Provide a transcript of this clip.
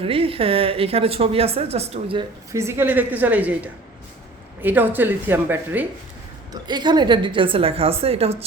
হ্যাঁ, এখানে ছবি আছে, জাস্ট ওই যে ফিজিক্যালি দেখতে চাইলে এই যে এটা হচ্ছে লিথিয়াম ব্যাটারি। তো এখানে এটা ডিটেলসে লেখা আছে। এটা হচ্ছে।